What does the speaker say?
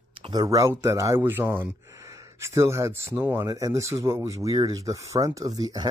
The route that I was on still had snow on it. And this is what was weird, is the front of the